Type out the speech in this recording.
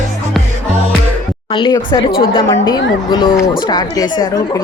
మళ్ళీ ఒకసారి చూద్దామండి. ముగ్గులు స్టార్ట్ చేశారు.